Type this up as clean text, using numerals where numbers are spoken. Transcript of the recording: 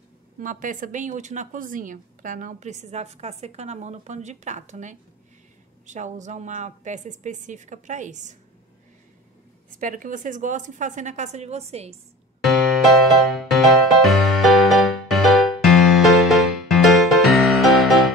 Uma peça bem útil na cozinha, pra não precisar ficar secando a mão no pano de prato, né? Já usa uma peça específica pra isso. Espero que vocês gostem e façam aí na casa de vocês.